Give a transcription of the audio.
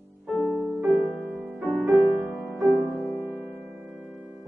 (no speech)